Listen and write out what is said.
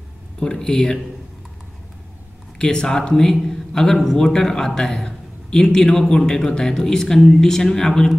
और एयर के साथ में अगर वाटर आता है, इन तीनों का कॉन्टैक्ट होता है, तो इस कंडीशन में आपका जो